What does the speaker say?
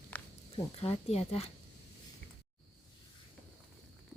ผึ่งคาเตียจ้ะ